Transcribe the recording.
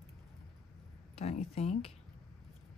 Don't you think?